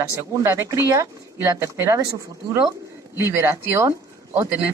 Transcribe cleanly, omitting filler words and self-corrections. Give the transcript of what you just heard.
La segunda de cría y la tercera de su futuro liberación o tenencia.